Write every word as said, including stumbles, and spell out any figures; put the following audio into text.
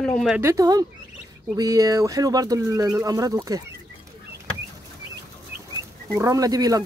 لهم معدتهم وبي... وحلو برضو للأمراض وكده. والرمله دي بيلقطوها.